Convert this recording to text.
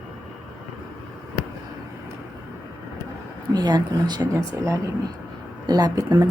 Ayan ko lang siya dyan sa ilalim eh. Lapit naman.